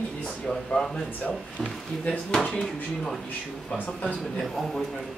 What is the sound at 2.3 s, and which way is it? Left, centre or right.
Speech, centre.